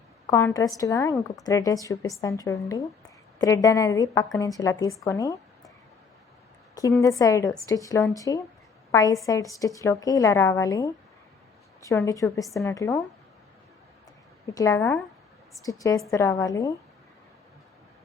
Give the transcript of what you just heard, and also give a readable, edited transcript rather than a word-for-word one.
కాంట్రాస్ట్గా ఇంకొక థ్రెడ్ వేసి చూపిస్తాను చూడండి. థ్రెడ్ అనేది పక్క నుంచి ఇలా తీసుకొని కింద సైడ్ స్టిచ్లోంచి పై సైడ్ స్టిచ్లోకి ఇలా రావాలి. చూడండి, చూపిస్తున్నట్లు ఇట్లాగా స్టిచ్ చేస్తూ రావాలి.